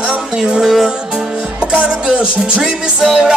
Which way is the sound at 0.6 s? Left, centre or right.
Centre.